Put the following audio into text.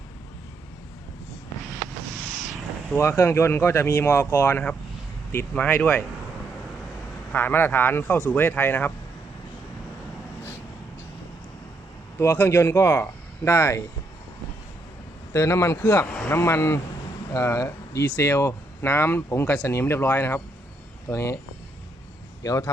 ตัวเครื่องยนต์ก็จะมีมอกนะครับ ติดมาให้ด้วย ผ่านมาตรฐานเข้าสู่ประเทศไทยนะครับ ตัวเครื่องยนต์ก็ได้ เติมน้ำมันเครื่องน้ำมัน ดีเซล น้ำผงกันสนิมเรียบร้อยนะครับ ตัวนี้ เดี๋ยวทำ